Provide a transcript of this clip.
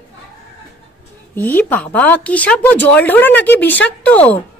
ই বাবা, কি সাপ গো, জল ঢোড়া নাকি বিষাক্ত?